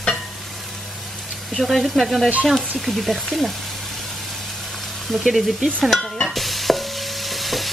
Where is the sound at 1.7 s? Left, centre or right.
Centre.